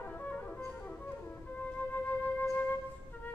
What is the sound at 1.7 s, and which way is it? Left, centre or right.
Music, left.